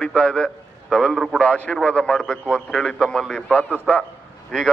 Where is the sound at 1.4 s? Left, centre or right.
Centre.